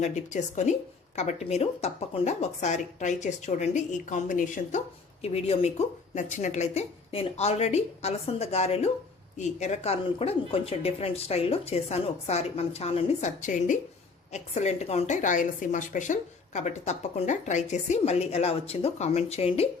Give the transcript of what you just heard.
Dip చేసుకొని. కాబట్టి మీరు తప్పకుండా ఒకసారి ట్రై చేసి చూడండి ఈ కాంబినేషన్తో. ఈ వీడియో మీకు నచ్చినట్లయితే నేను ఆల్రెడీ అలసంద గారెలు ఈ ఎర్రకారం కూడా ఇంకొంచెం డిఫరెంట్ స్టైల్లో చేశాను. ఒకసారి మన ఛానల్ని సెర్చ్ చేయండి, ఎక్సలెంట్గా ఉంటాయి, రాయలసీమ స్పెషల్. కాబట్టి తప్పకుండా ట్రై చేసి మళ్ళీ ఎలా వచ్చిందో కామెంట్ చేయండి.